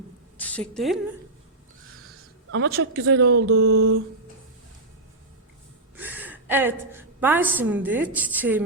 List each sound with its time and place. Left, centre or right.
0.3 s a sound: centre
2.5 s speech: right
6.0 s a woman's voice: centre